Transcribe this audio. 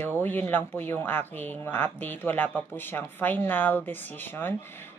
Yun lang po yung aking ma-update. Wala pa po siyang final decision.